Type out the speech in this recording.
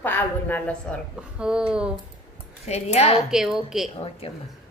பால் நல்லா சுரக்கும். ஓ. சரியா? Okay okay. ஓகேம்மா.